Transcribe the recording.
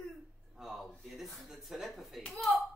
Oh dear, this is the telepathy. What?